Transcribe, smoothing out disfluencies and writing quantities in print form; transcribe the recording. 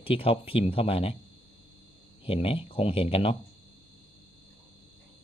ที่เขาพิมพ์เข้ามานะ เห็นไหมคงเห็นกันเนาะ